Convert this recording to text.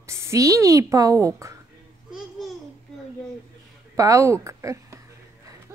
Синий паук. Паук.